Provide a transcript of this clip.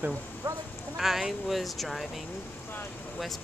I was driving west.